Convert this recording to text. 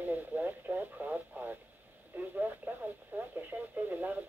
In Blackstrap Rock Park. 2h45 HNC le mardi.